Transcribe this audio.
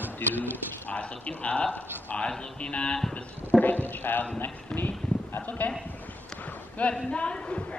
Do eyes looking up, eyes looking at this crazy child next to me. That's okay. Good.